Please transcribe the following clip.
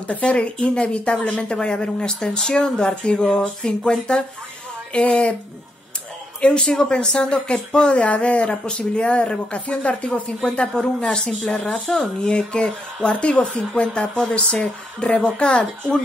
Acontecer, inevitablemente vai haber unha extensión do artigo 50. Eu sigo pensando que pode haber a posibilidade de revocación do artigo 50 por unha simple razón, e é que o artigo 50 pódese revocar.